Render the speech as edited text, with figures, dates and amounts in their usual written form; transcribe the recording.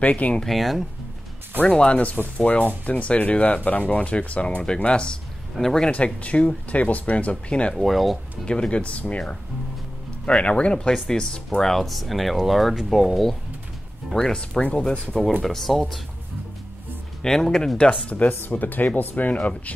Baking pan. We're going to line this with foil. Didn't say to do that, but I'm going to because I don't want a big mess. And then we're going to take 2 tablespoons of peanut oil and give it a good smear. All right, now we're going to place these sprouts in a large bowl. We're going to sprinkle this with a little bit of salt. And we're going to dust this with a tablespoon of